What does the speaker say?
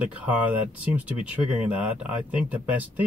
The car that seems to be triggering that, I think the best thing.